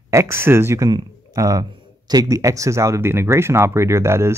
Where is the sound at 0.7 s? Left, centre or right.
Right.